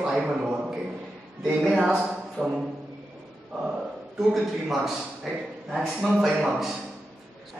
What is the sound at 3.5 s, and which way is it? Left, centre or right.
A man's voice, centre.